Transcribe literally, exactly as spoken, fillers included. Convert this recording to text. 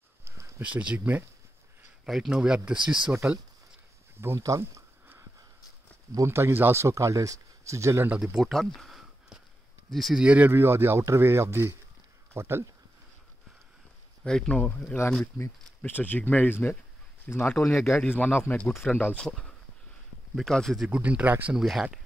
Mister Jigme. Right now we are at the Swiss Hotel, Bumthang. Bumthang is also called as Switzerland of the Bhutan. This is aerial view of the outer way of the hotel. Right now, along with me, Mister Jigme is there. He's not only a guide, he's one of my good friend also, because it's a good interaction we had.